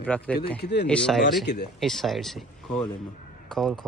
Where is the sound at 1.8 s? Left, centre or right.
Centre.